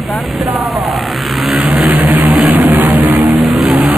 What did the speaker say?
Dráva.